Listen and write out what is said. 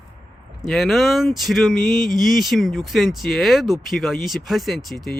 얘는 지름이 26cm에 높이가 28cm.